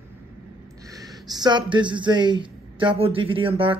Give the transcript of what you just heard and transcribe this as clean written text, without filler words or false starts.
Sup, this is a double DVD unboxing.